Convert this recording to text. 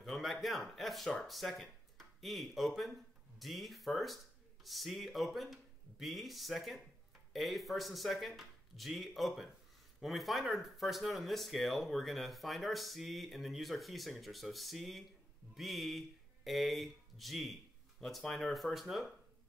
Going back down, F sharp second, E open, D first, C open, B second, A first and second, G open. When we find our first note on this scale, we're going to find our C and then use our key signature. So C, B, A, G. Let's find our first note.